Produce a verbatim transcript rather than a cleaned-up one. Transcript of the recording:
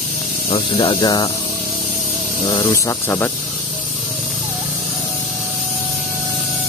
Oh, sudah agak uh, rusak sahabat.